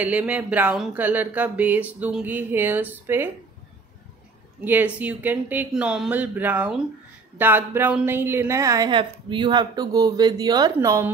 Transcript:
पहले मैं brown colour का बेस दूंगी हेयर्स पे। Yes, you can take normal brown, dark brown नहीं लेना है। You have to go with your normal.